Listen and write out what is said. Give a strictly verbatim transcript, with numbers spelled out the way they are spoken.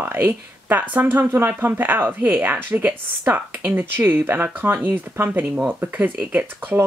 That sometimes when I pump it out of here, it actually gets stuck in the tube and I can't use the pump anymore because it gets clogged.